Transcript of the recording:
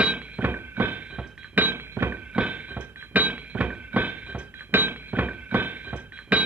(no speech)